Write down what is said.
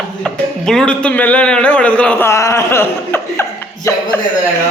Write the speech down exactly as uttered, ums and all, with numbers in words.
Bluetooth మెల్లనే వాడు ఎదుగుతా. చెప్పదు.